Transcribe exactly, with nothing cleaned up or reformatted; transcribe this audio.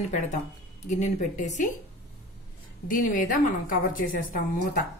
పెడతాం. గిన్నెని పెట్టేసి దీని మీద మనం కవర్ చేసేస్తాం మూత.